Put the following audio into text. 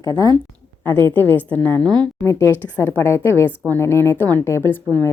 కదా, అదైతే వేస్తున్నాను. మీ టేస్ట్కి సరిపడా అయితే వేసుకోండి. నేనైతే 1 టేబుల్ స్పూన్.